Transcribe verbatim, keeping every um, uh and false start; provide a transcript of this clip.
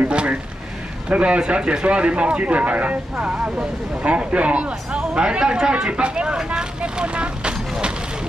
那个小姐说柠檬鸡腿排啦，好对哦，来蛋菜一百。